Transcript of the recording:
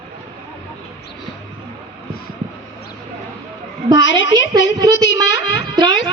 ભારતીય સંસ્કૃતિમાં ત્રણ.